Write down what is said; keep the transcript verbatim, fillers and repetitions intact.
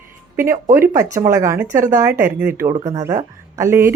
പിന്നെ ഒരു പച്ചമുളകാണ് ചെറുതായിട്ട് അരിഞ്ഞിട്ട് കൊടുക്കുന്നത്. നല്ല എരി.